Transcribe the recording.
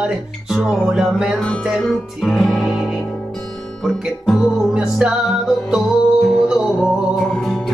Solamente en ti, porque tú me has dado todo.